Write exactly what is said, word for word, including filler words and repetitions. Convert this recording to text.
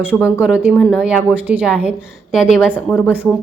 शुभं करोती म्हणणं या गोष्टी ज्या आहेत त्या देवासमोर बसून.